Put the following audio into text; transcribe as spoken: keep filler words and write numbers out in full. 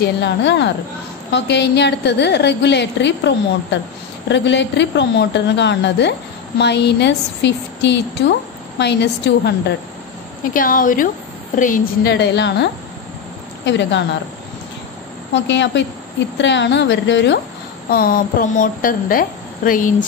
റീജിയനിലാണ് കാണാറ്. ഓക്കെ, ഇനി അടുത്തത് regulatory promoter. Regulatory പ്രൊമോട്ടറിന് കാണുന്നത് minus fifty to minus two hundred. Okay, ആ ഒരു റേഞ്ചിന്റെ ഇടയിലാണ് ഇവരെ കാണാറ്. ഓക്കെ, അപ്പോൾ ഇത്രയാണ് അവരുടെ ഒരു പ്രൊമോട്ടറിന്റെ റേഞ്ച്.